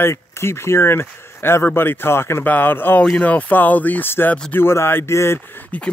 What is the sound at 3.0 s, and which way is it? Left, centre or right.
Speech, left.